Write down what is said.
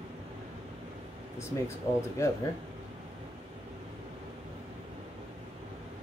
This makes altogether.